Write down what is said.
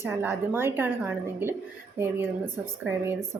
Channel ആദ്യമായിട്ടാണ് കാണുന്നതെങ്കിൽ ദയവ് ചെയ്തൊന്ന് സബ്സ്ക്രൈബ് ചെയ്ത്.